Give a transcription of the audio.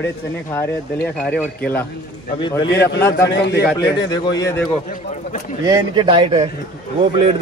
बड़े चने खा रहे हैं, दलिया खा रहे हैं और केला। अभी दलिया अपना दम दम दिखाते हैं। प्लेटें देखो, ये देखो, ये इनकी डाइट है। वो प्लेट।